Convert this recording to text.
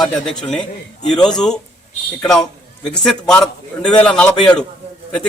Party అధ్యక్షుల్ని. ఈరోజు ఇక్కడ వికసిత్ భారత్ 2047 ప్రతి.